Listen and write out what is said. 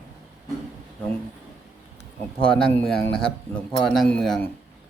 หลวงพ่อนั่งเมืองนะครับ หลวงพ่อนั่งเมือง